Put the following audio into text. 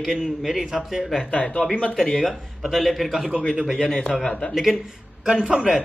लेकिन मेरे हिसाब से रहता है। तो अभी मत करिएगा, पता चले फिर कल को कही तो भैया ने ऐसा कहा था, लेकिन कंफर्म रहता।